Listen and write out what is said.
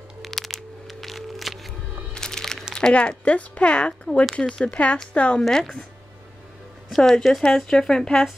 I got this pack, which is the pastel mix. So it just has different pastel.